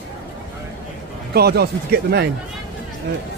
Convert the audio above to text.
Guard asked me to get the man.